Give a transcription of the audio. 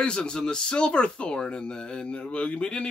Raisins and the Silverthorn and we didn't.